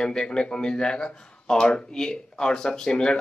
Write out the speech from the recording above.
देखने को मिल जाएगा। और ये और सब सिमिलर।